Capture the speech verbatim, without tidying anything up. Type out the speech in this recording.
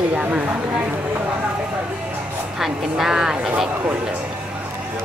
รือมานะคะ ทานกันได้หลายๆคนเลย